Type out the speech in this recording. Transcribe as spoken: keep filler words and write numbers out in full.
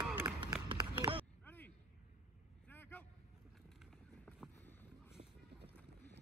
Ready, set, go.